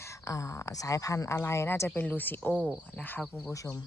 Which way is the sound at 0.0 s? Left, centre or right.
Centre.